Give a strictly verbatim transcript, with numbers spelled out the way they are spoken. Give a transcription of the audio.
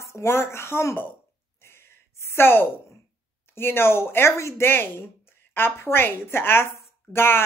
Weren't humble. So, you know, every day I pray to ask God.